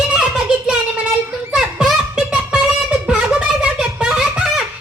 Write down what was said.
हे बघितले आणि म्हणाले, तुमचा बाप पिता पाळण्यात भागुबाई सारखे पाहत.